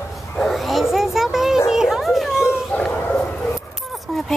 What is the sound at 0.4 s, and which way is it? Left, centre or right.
Bow-wow, centre.